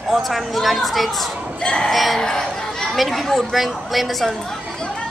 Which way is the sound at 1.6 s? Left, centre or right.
Centre.